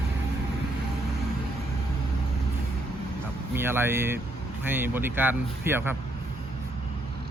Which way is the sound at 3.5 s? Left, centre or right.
Centre.